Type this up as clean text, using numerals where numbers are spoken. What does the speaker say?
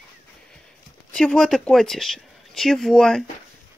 Чего ты котишь? Чего?